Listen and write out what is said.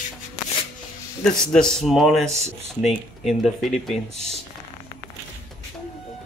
That's the smallest snake in the Philippines.